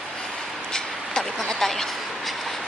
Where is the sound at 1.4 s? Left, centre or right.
Centre.